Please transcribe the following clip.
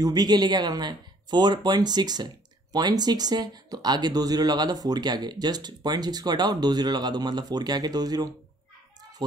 UV के लिए क्या करना है, 4.6 है, 0.6 है तो आगे 2 0 लगा दो, 4 के आगे जस्ट 0.6 को हटाओ 2 0 लगा दो, मतलब 4 के आगे 2 0, 4।